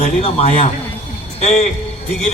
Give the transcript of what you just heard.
झाली ना माया. ए, ती गेली.